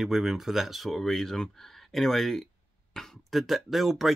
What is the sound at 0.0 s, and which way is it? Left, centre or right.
Speech, centre.